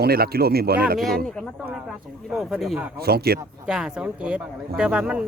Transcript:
ในหลักกิโลมีบ่ในหลักกิโล จ้าแม่นี่ก็มาต้องในหลักกิโลพอดี 27 จ้า27แต่ว่ามัน